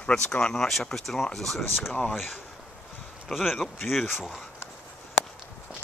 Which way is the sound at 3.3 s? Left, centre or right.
Centre.